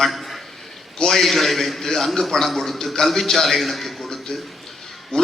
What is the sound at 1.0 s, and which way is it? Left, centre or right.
A man's voice, centre.